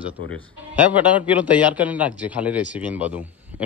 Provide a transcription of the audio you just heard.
જતો રહ્યો. હે, ફટાફટ પેલો તૈયાર કરીને રાખજે ખાલી રેસીપી ને બધું.